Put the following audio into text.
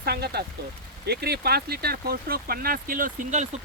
सांगत असतो. एकरी 5 litre four stroke 50 kilo single.